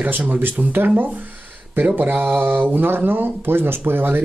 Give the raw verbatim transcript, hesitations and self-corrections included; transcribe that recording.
Caso hemos visto un termo, pero para un horno pues nos puede valer.